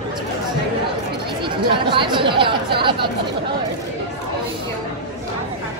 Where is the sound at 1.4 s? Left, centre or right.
Centre.